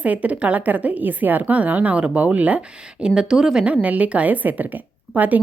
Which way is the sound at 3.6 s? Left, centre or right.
Right.